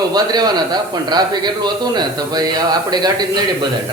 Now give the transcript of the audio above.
ઉભા જ રહેવાના હતા, પણ ટ્રાફિક એટલું હતું ને તો ભાઈ આપણે ગાડી જ નડી બધા.